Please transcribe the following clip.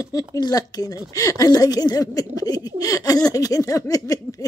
Ang laki ng bibig. Ang laki ng bibig.